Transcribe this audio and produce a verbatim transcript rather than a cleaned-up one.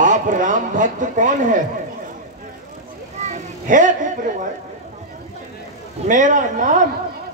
आप राम भक्त कौन है? हे विप्रवर, मेरा नाम।